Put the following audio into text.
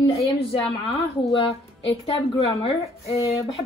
من أيام الجامعة، هو كتاب grammar. بحب.